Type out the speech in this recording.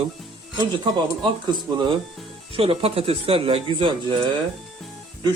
Önce tabağımın alt kısmını şöyle patateslerle güzelce.